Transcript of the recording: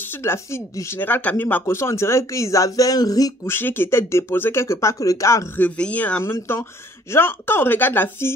De la fille du général Camille Makosso, on dirait qu'ils avaient un riz couché qui était déposé quelque part, que le gars a réveillé en même temps. Genre, quand on regarde la fille,